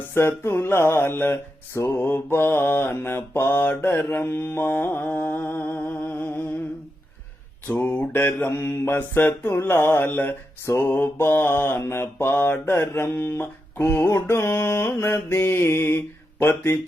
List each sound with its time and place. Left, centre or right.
0.1 s mantra: left
7.7 s mantra: centre